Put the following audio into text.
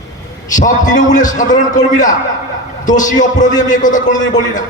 সব তৃণমূলের সাধারণ কর্মীরা দোষী অপরাধী, আমি একথা কোনোদিন বলি না।